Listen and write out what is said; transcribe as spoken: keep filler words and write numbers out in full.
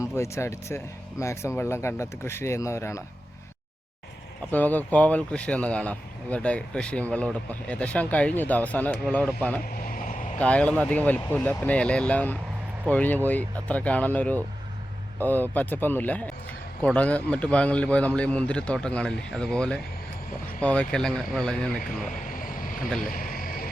Pump വെച്ച് അടിച്ച് maximum വെള്ളം കണ്ടെത്തി കൃഷി ചെയ്യുന്നവരാണ്. അപ്പോൾ നമുക്ക് കോവൽ കൃഷി ഒന്ന് കാണാം. ഇവരുടെ കൃഷിയും വിളവെടുപ്പും ഏകദേശം കഴിഞ്ഞു. ഇത് അവസാന വിളവെടുപ്പാണ്. കായകളൊന്നും അധികം വലിപ്പമില്ല. പിന്നെ ഇലയെല്ലാം കൊഴിഞ്ഞു പോയി, അത്ര കാണാനൊരു ഏഹ്, പച്ചപ്പൊന്നുമില്ല. കുടക് മറ്റു ഭാഗങ്ങളിൽ പോയി നമ്മൾ ഈ മുന്തിരിത്തോട്ടം കാണില്ലേ, അതുപോലെ കോവയ്ക്കെല്ലാം ഇങ്ങനെ വിളഞ്ഞ് നിൽക്കുന്നത് കണ്ടല്ലേ.